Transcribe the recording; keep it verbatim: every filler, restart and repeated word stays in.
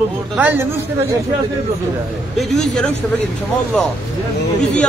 Müəllim, üç dəfə getmişəm dediyiniz yerə. Dediyiniz yerə üç dəfə getmişəm, Allah. Bizi.